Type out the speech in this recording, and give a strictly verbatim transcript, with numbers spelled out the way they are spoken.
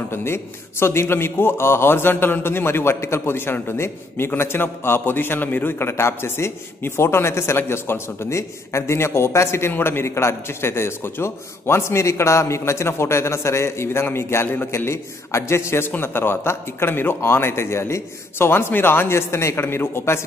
ఉంటుంది. సో దీంట్లో మీకు హారిజాంటల్ ఉంటుంది మరియు వర్టికల్ పొజిషన్ ఉంటుంది. మీకు నచ్చిన పొజిషన్లో మీరు ఇక్కడ ట్యాప్ చేసి మీ ఫోటోని అయితే సెలెక్ట్ చేసుకోవాల్సి ఉంటుంది. అండ్ దీని యొక్క ఒపాసిటీని కూడా మీరు ఇక్కడ అడ్జస్ట్ అయితే చేసుకోవచ్చు. వన్స్ మీరు ఇక్కడ మీకు నచ్చిన ఫోటో ఏదైనా సరే ఈ విధంగా మీ గ్యాలరీలోకి వెళ్ళి అడ్జస్ట్ చేసుకున్న తర్వాత ఇక్కడ మీరు ఆన్ అయితే చేయాలి. సో వన్స్ మీరు ఆన్ చేస్తేనే ఇక్కడ మీరు ఒపాసిటీ